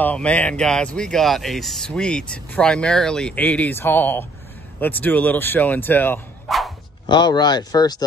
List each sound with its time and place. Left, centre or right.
0.0 s speech: centre
7.1 s speech: centre